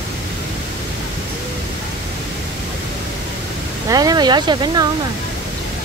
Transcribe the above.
Đấy, nếu mà gió chơi bên nó mà.